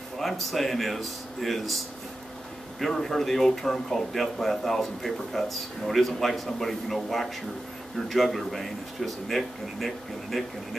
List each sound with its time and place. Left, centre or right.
0.2 s speech: centre
2.8 s speech: centre